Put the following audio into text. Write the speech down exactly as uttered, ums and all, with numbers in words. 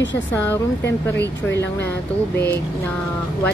Siya sa room temperature lang na tubig na.